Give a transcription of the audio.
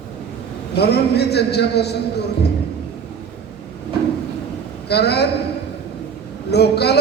म्हणून मी त्यांच्यापासून दूर गेलो, कारण लोकाला.